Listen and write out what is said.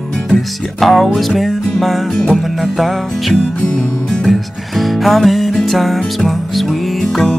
this. You always been my woman, I thought you knew this. How many times must we go?